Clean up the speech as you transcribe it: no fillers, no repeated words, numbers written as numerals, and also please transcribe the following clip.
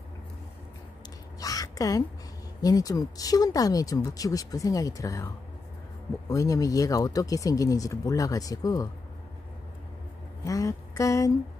약간 얘는 좀 키운 다음에 좀 묵히고 싶은 생각이 들어요. 뭐, 왜냐면 얘가 어떻게 생기는지를 몰라가지고 약간.